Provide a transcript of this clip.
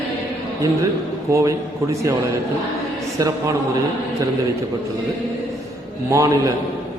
இன்று கோவை கொடிசியா வளாகத்தில் சிறப்பான முறையில் திறந்து வைக்கப்பட்டுள்ளது. மாநில